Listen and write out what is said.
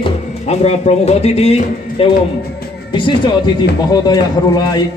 हाम्रा प्रमुख अतिथि एवं विशिष्ट अतिथि महोदयहरूलाई।